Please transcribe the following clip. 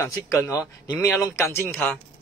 去跟哦，你们要弄干净它。